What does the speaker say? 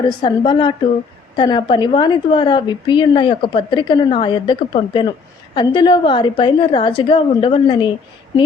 సన్బల్లాటు తన పనివాని ద్వారా విప్పియున్న యొక్క పత్రికను నా యొద్దకు పంపెను. అందులో వారిపైన రాజుగా ఉండవలనని నీ.